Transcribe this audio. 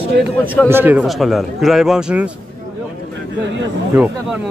Bishkekda qo'chqorlari. Kuragi bormi shuni? Yo'q.